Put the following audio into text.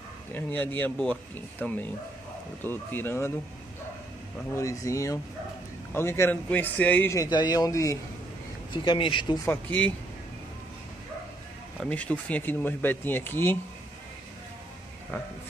Tem uma ninhadinha boa aqui também. Eu tô tirando. Marmorezinho. Alguém querendo conhecer aí, gente? Aí é onde fica a minha estufa aqui. A minha estufinha aqui no meu betinho aqui.